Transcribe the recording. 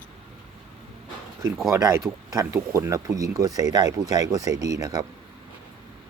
ขึ้นคอได้ทุกท่านทุกคนนะผู้หญิงก็ใส่ได้ผู้ชายก็ใส่ดีนะครับ